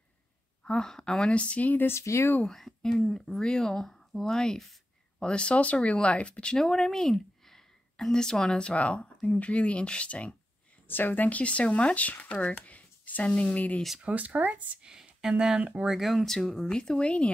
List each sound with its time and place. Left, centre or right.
0.7 s speech: centre
1.3 s speech: left
1.9 s speech: left
2.5 s speech: centre; by 6.5 s left
6.5 s speech: centre; by 10.3 s left
10.9 s speech: left
14.0 s speech: right
14.8 s speech: centre
15.8 s speech: centre; by 17.3 s left